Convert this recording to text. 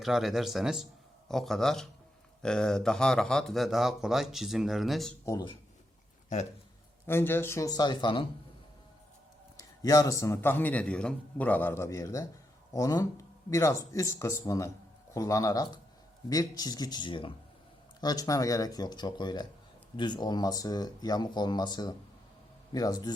Tekrar ederseniz o kadar daha rahat ve daha kolay çizimleriniz olur. Evet. Önce şu sayfanın yarısını tahmin ediyorum. Buralarda bir yerde. Onun biraz üst kısmını kullanarak bir çizgi çiziyorum. Ölçmeme gerek yok çok öyle. Düz olması, yamuk olması, biraz düz.